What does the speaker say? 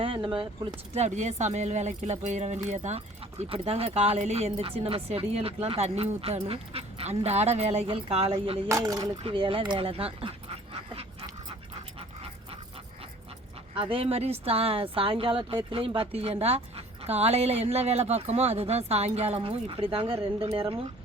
நம்ம குளிச்சுட்டு அப்படியே சமையல் வேலைக்குள்ள போயிட வேண்டியதான். இப்படி தாங்க காலையில் எழுந்திரிச்சு நம்ம செடிகளுக்கெல்லாம் தண்ணி ஊற்றணும். அன்றாட வேலைகள் காலையிலேயே எங்களுக்கு வேலை வேலை தான். அதே மாதிரி சாயங்கால டயத்துலேயும் பார்த்தீங்கன்னா காலையில் என்ன வேலை பார்க்கமோ அதுதான் சாயங்காலமும். இப்படி தாங்க ரெண்டு நேரமும்.